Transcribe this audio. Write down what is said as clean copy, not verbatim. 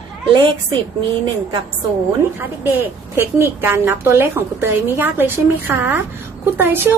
เลข 10 มี 1 กับ0คะเด็กๆ เทคนิคการนับตัวเลขของครูเตยไม่ยากเลยใช่ไหมคะครูเตยเชื่อ